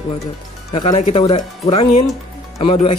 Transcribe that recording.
Kuadrat. Nah, karena kita udah kurangin sama 2x.